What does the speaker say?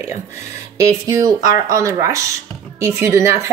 If you are on a rush, if you do not